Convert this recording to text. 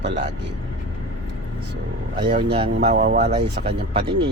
Palagi. So, ayaw niyang mawawalay sa kanyang paningin.